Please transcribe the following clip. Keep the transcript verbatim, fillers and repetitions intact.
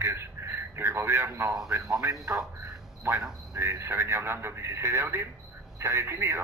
Que es el gobierno del momento. Bueno, eh, se venía hablando el dieciséis de abril, se ha definido.